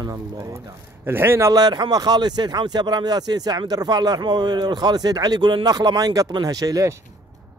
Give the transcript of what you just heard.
الله. الحين الله يرحمه خالي السيد حامد سيد إبراهيم ياسين سيد أحمد الرفاع الله يرحمه، والخالي السيد علي يقول النخلة ما ينقط منها شيء، ليش؟